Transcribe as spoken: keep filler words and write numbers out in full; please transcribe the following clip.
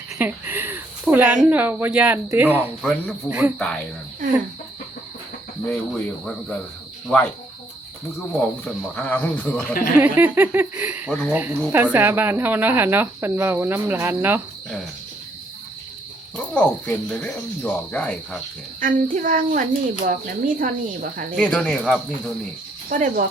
ผู้หลานเว้าบ่ย้านติ น้องเพิ่นผู้เพิ่นตายนั่น อืม แม่อุ้ยเพิ่นก็ไหวมึงคือบอกมึงสั่นมาห้ามึงเถอะคนหัวกูรู้ ภาษาบ้านเฮาเนาะค่ะเนาะเพิ่นเว้านำหลานเนาะ เออมันเว้าเป็นเลยเนี่ยมันหยอกได้ครับแก อันที่ว่างวดนี้บอกนะมีเท่านี้บ่ค่ะเลข มีเท่านี้ครับมีเท่านี้ ก็ได้บอก